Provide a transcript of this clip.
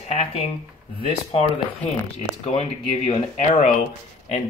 Attacking this part of the hinge. It's going to give you an arrow and